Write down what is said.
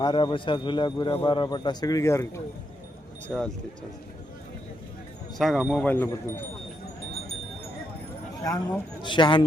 माऱ्या बशा, झुल्या, गुऱ्या, बारा बटा सगळी गॅरंटी. चालते चालते. सांगा मोबाईल नंबर तुमचा. 96. 96.